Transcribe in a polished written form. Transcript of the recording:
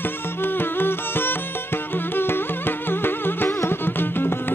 (no speech)